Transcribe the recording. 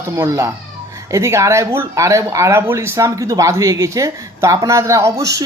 মোল্লা। এদিকে আরাবুল ইসলাম কিন্তু বাদ হয়ে গেছে। তো আপনারা অবশ্যই।